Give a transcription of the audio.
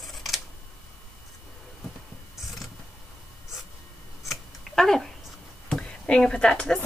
Okay, then you can put that to the